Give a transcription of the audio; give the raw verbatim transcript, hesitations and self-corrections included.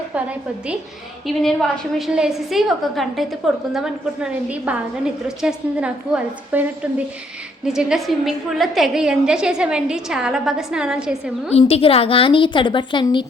పని అయిపోద్ది. ఇవి నేను వాషింగ్ మిషన్లో వేసేసి ఒక గంట అయితే పడుకుందాం అనుకుంటున్నానండి. బాగా నిద్ర వచ్చేస్తుంది నాకు, అలసిపోయినట్టుంది నిజంగా. స్విమ్మింగ్ పూల్లో తెగ ఎంజాయ్ చేసామండి, చాలా బాగా స్నానాలు చేసాము. ఇంటికి రాగానే ఈ తడిబట్టలన్నీ.